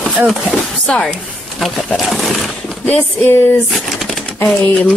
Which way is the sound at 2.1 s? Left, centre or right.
Centre.